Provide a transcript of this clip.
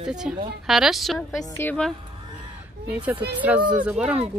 Хорошо, спасибо. Видите, тут сразу за забором.